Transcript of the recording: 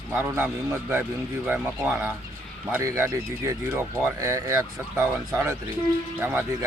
મારું નામ હિંમતભાઈ ભીમજીભાઈ મકવાણા. મારી ગાડી GJ 04 AX 5737, એમાંથી.